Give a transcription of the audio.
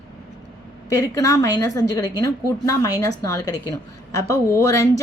பெருக்குனா -5 கிடைக்கணும், கூட்டினா -4 கிடைக்கணும். அப்போ ஓரஞ்சு.